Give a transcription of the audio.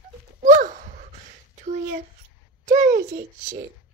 Whoa! توی.